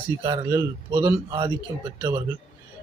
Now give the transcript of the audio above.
ராசிக்காரர்கள் புதன் ஆதிக்கம் பெற்றவர்கள்.